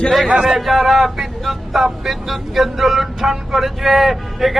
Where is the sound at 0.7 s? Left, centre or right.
Centre.